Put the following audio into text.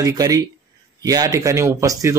अधिकारी या ठिकाणी उपस्थित.